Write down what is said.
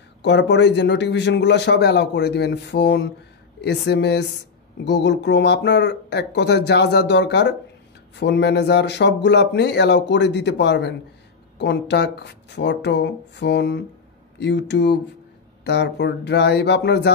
করার পরে এই যে নোটিফিকেশনগুলো সব অ্যালাউ করে দিবেন, phone, SMS, Google Chrome, আপনার এক কথায় যা যা দরকার, ফোন ম্যানেজার, সবগুলো আপনি অ্যালাউ করে দিতে পারবেন। Contact, photo, phone, YouTube, তারপর ড্রাইভ, আপনার যা।